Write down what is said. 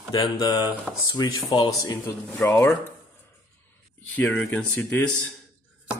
Then the switch falls into the drawer. Here you can see this.